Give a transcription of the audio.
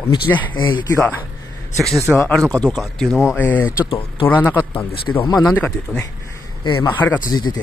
道ね、雪が、積雪があるのかどうかっていうのを、ちょっと取らなかったんですけど、まあなんでかっていうとね、まあ晴れが続いてて、